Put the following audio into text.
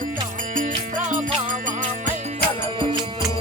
కాంతి ప్రభావమై.